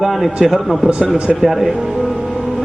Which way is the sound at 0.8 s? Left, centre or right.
Right.